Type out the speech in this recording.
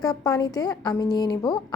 Cup পানিতে আমি নিয়ে নিব।